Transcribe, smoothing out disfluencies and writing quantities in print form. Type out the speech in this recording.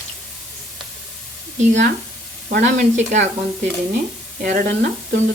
ಈಗ ಒಣ ಮೆಣಸಿನ್ಕಾಯಿ ಹಾಕ್ಕೊತಿದ್ದೀನಿ, ಎರಡನ್ನು ತುಂಡು.